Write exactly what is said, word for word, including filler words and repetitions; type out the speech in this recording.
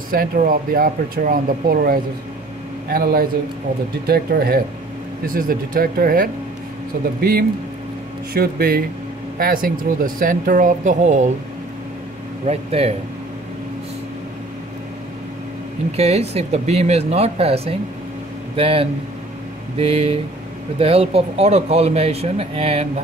Center of the aperture on the polarizer analyzer or the detector head. This is the detector head. So the beam should be passing through the center of the hole right there. In case if the beam is not passing, then the with the help of autocollimation and